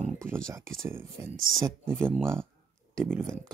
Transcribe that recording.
Pou jodi a ki se 27 nevyèm mwa 2024.